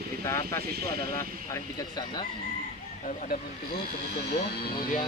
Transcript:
Di atas itu adalah arif bijaksana, ada pintu sungguh-sungguh, kemudian.